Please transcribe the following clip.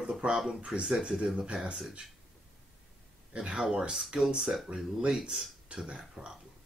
Of the problem presented in the passage and how our skill set relates to that problem.